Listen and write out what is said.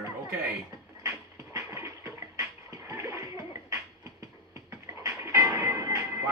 Okay.